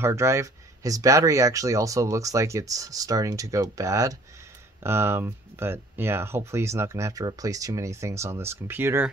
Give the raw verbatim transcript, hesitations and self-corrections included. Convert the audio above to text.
Hard drive. His battery actually also looks like it's starting to go bad. Um, but yeah, hopefully he's not gonna have to replace too many things on this computer.